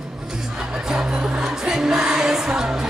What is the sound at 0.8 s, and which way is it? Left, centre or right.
Music, centre.